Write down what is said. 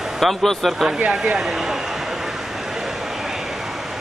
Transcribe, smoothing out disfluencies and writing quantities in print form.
Come close, sir, come. आगे आगे आ जाइए।